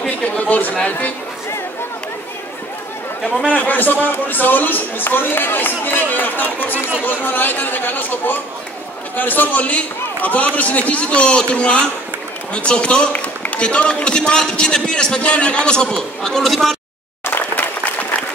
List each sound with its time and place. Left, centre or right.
0.1 s a man's voice: left
3.5 s a man's voice: left
13.1 s a sound: left
13.6 s a man's voice: left; by 16.7 s centre